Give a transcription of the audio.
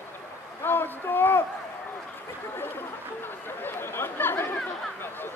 No, stop!